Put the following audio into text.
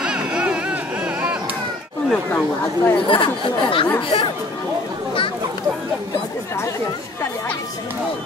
なあかんわ。初め教えてたらね。